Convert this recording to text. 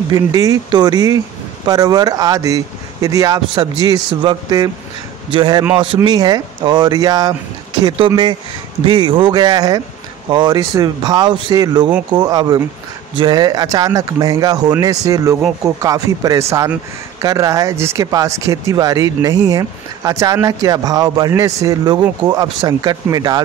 भिंडी, तोरी, परवर आदि यदि आप सब्जी इस वक्त जो है मौसमी है और या खेतों में भी हो गया है और इस भाव से लोगों को अब जो है अचानक महंगा होने से लोगों को काफ़ी परेशान कर रहा है। जिसके पास खेती बाड़ी नहीं है, अचानक यह भाव बढ़ने से लोगों को अब संकट में डाल।